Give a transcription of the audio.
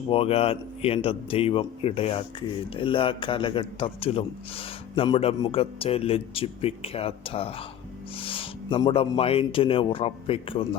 പോകാൻ എന്റെ ദൈവം ഇടയാക്കുകയില്ല. എല്ലാ കാലഘട്ടത്തിലും നമ്മുടെ മുഖത്തെ ലജ്ജിപ്പിക്കാത്ത, നമ്മുടെ മൈൻഡിനെ ഉറപ്പിക്കുന്ന.